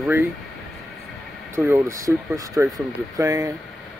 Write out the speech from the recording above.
Toyota Supra, straight from Japan.